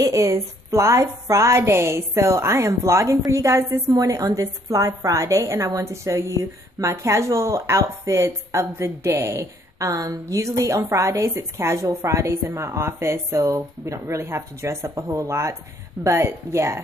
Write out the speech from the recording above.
It is Fly Friday, so I am vlogging for you guys this morning on this Fly Friday, and I want to show you my casual outfit of the day. Usually on Fridays, it's casual Fridays in my office, so we don't really have to dress up a whole lot. But yeah,